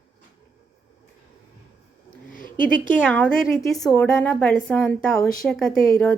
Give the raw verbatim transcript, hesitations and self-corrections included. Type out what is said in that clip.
ಇದಕ್ಕೆ ಯಾವುದೇ ರೀತಿ ಸೋಡಾನ ಬಳಸೋ ಅಂಥ ಅವಶ್ಯಕತೆ ಇರೋದಿಲ್ಲ.